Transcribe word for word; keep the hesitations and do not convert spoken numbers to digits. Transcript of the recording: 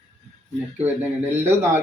Neck വരുന്ന എല്ലാം നാല്.